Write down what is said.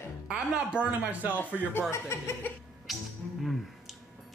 I'm not burning myself for your birthday, dude.